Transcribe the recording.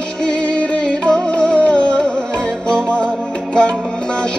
হৃদয় তোমার কান্না।